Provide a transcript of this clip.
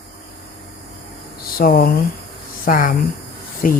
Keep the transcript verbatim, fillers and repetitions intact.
สองสามสี่